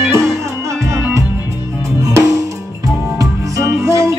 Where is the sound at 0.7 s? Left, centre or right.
Right.